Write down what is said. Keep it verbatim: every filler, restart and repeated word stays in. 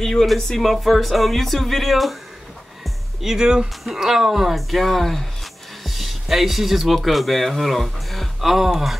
You wanna see my first um YouTube video? You do? Oh my gosh. Hey, she just woke up, man. Hold on. Oh my